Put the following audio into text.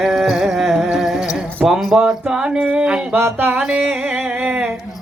பம்பா தானே. அன்பா தானே.